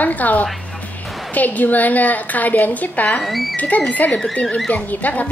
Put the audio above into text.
Kalau kayak gimana keadaan kita, kita bisa dapetin impian kita, tapi.